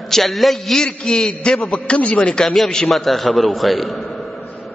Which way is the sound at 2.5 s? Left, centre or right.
Centre.